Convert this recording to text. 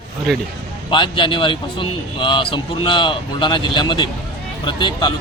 Ready. 5 जानेवारीपासून संपूर्ण बुलढाणा जिल्ह्यामध्ये प्रत्येक तालुक्यात.